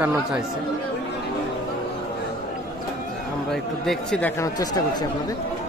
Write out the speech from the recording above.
চাইছে। আমরা একটু দেখছি, দেখানোর চেষ্টা করছি আপনাদের।